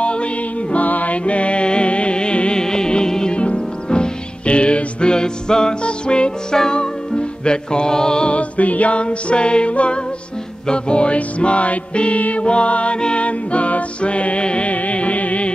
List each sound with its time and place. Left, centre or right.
0.0 s music: left
0.8 s music: left